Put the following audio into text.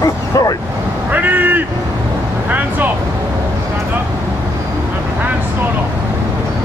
Ready? Hands off. Stand up. And hands start off.